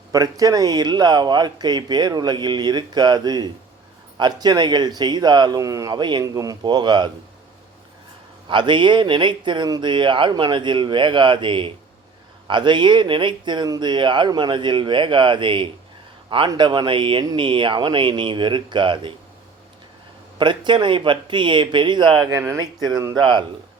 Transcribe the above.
பிரச்சனை இல்லா வாழ்க்கை பேருலகில் இருக்காது. அர்ச்சனைகள் செய்தாலும் அவை எங்கும் போகாது. அதையே நினைத்திருந்து ஆழ்மனதில் வேகாதே, அதையே நினைத்திருந்து ஆழ்மனதில் வேகாதே, ஆண்டவனை எண்ணி அவனை நீ வெறுக்காதே. பிரச்சனை பற்றியே பெரிதாக நினைத்திருந்தால்.